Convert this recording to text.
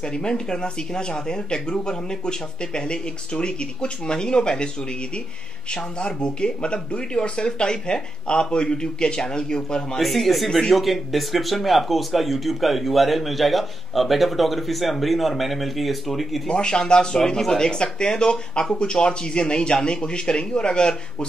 Experiment करना सीखना चाहते हैं तो टेक गुरु पर हमने कुछ हफ्ते पहले एक स्टोरी की थी, कुछ महीनों पहले स्टोरी की थी, शानदार बोके, मतलब do it yourself type है। आप यूट्यूब के चैनल के ऊपर हमारे इसी वीडियो के डिस्क्रिप्शन में आपको उसका यूट्यूब का URL मिल जाएगा। बेटर फोटोग्राफी से अमरीन और मैंने मिलकर ये स्टोरी की थी, बहुत शानदार स्टोरी थी, वो देख सकते हैं। तो आपको कुछ और चीजें नई जानने की कोशिश करेंगी और अगर उस